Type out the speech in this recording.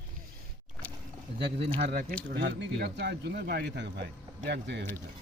যাকে দিন হার রাখে ওর হার চারজনের বাইরে থাকে ভাই, এক জায়গায় হয়েছে।